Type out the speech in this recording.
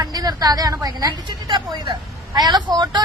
വണ്ടി നിർത്താതെയാണ് പോയത്. ഇടിച്ചിട്ടാ പോയത്. അയാള് ഫോട്ടോ.